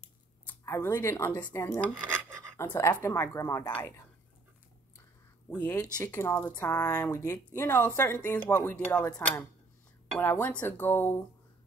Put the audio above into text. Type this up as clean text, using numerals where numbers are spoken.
I really didn't understand them until after my grandma died. We ate chicken all the time. We did, you know, certain things what we did all the time. When I went to go